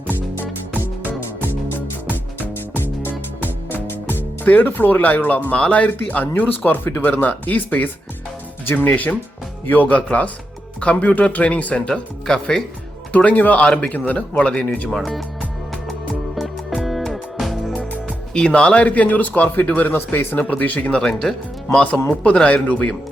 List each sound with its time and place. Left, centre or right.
0.1 s music: right
3.7 s music: left
5.5 s speech: left
12.2 s speech: centre
13.1 s speech: left
13.7 s speech: left
14.8 s speech: centre
16.3 s music: centre
18.3 s speech: left
21.2 s speech: centre